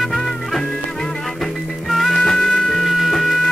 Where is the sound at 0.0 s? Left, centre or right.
Centre.